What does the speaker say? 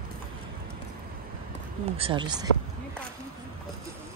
मुसाहरू जस्तै।